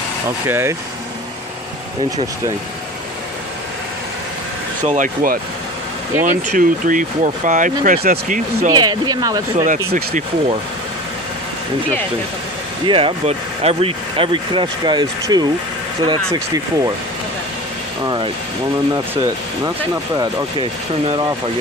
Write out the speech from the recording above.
Okay. Interesting. So like what? One, two, three, four, five No. kreseczki. So Dwie małe so that's kreseczki. 64. Interesting. Tylko kreseczki. Yeah, but every kreska is two, so that's 64. All right. Well, then that's it. That's not bad. Okay, turn that off, I guess.